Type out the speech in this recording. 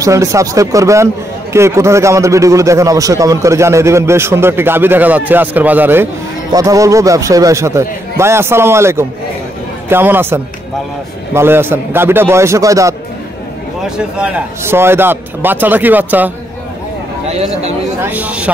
চ্যানেলটি সাবস্ক্রাইব করবেন। কে কোথা থেকে আমাদের ভিডিওগুলো দেখেন অবশ্যই কমেন্ট করে জানিয়ে দেবেন। বেশ সুন্দর একটি গাভী দেখা যাচ্ছে আজকের বাজারে। কথা বলবো ব্যবসায়ী ভাইয়ের সাথে। ভাই আসসালামু আলাইকুম, কেমন আছেন? ভালোই আছেন। গাভীটা বয়সে কয় দাঁত? 6 দাঁত। বাচ্চাটা কি বাচ্চা?